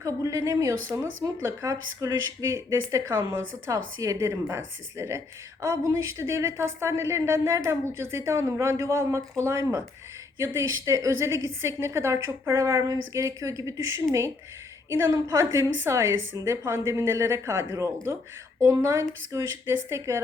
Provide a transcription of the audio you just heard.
Kabullenemiyorsanız mutlaka psikolojik bir destek almanızı tavsiye ederim ben sizlere. Aa, bunu işte devlet hastanelerinden nereden bulacağız Eda Hanım, randevu almak kolay mı? Ya da işte özele gitsek ne kadar çok para vermemiz gerekiyor gibi düşünmeyin. İnanın pandemi sayesinde pandemi nelere kadir oldu. Online psikolojik destek veren